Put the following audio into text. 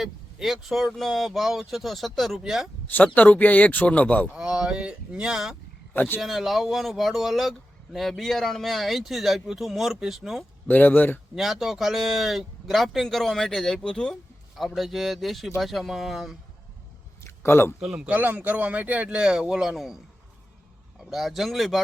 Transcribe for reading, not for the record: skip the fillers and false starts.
એક છોડનો ભાવ છે તો 17 રૂપિયા. 17 રૂપિયા એક છોડનો ભાવ. હા, એ ન્યા પછી એને લાવવાનું ભાડું અલગ ને બિયારણ મેં અહીંથી જ આપ્યું હતું મોર પીસનું. ત્યાં તો ખાલી ગ્રાફ્ટિંગ કરવા માટે જ આપ્યું હતું, આપણે જે દેશી ભાષામાં કલમ. કલમ કરવા માટે, એટલે ઓલાનું આપણે આ જંગલી.